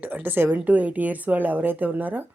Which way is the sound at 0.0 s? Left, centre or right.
Right.